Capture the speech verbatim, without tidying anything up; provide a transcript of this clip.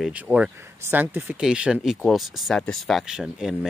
Or sanctification equals satisfaction in